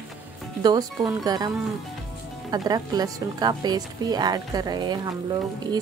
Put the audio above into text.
2 spoon गरम अदरक लहसुन का पेस्ट भी ऐड कर रहे हैं हम लोग।